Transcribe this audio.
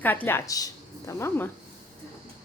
Dikkatli aç. Tamam mı?